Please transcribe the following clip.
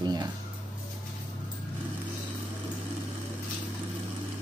Punya.